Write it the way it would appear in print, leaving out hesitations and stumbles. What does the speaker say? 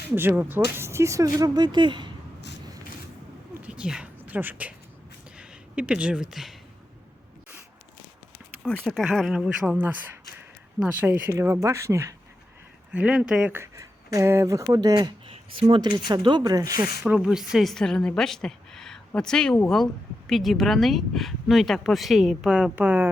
Живоплот з тісу зробити. Такі трошки. І підживити. Ось така гарна вийшла у нас наша Ейфелева башня. Гляньте, як виходить, смотриться добре. Зараз спробую з цієї сторони, бачите? Оцей угол підібраний. Ну і так по всій, по